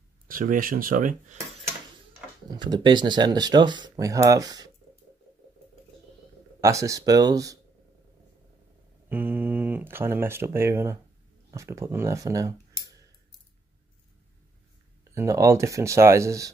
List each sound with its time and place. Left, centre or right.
0.3 s speech: right
2.5 s speech: centre
6.6 s speech: centre
9.1 s speech: centre
15.1 s speech: centre